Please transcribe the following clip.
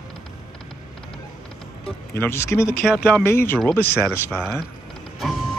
You know, just give me the capped out major. We'll be satisfied.